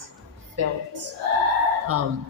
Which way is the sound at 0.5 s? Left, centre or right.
Right.